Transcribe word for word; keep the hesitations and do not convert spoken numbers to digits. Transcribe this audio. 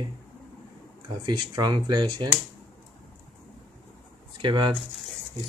काफ़ी strong flash है। इसके बाद।